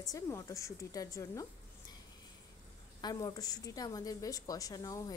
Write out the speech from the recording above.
মটরশুঁটিটার জন্য। আর মটরশুঁটিটা আমাদের বেশ কষানোও হয়ে।